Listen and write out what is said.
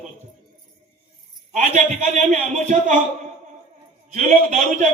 आज या ठिकाणी आम्ही अमोशात आहोत. जे लोक दारूच्या.